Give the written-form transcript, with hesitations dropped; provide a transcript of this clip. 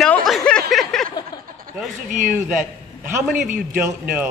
Nope. Those of you that, how many of you don't know